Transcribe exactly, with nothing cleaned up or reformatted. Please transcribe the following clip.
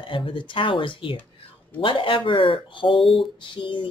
Ever. The Tower's here. Whatever hold she